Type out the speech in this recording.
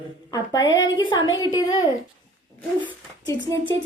അപ്പഴേ എനിക്ക് സമയം കിട്ടിയത്. ഉഫ്, ചേച്ചി.